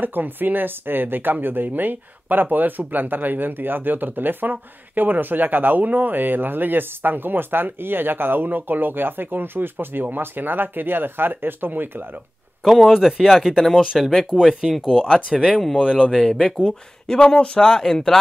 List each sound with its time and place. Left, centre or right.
0.0 s speech: right
12.6 s speech: centre; by 16.1 s right
16.1 s speech: centre